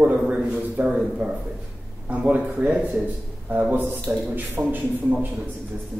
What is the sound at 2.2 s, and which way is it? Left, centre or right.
Speech, right.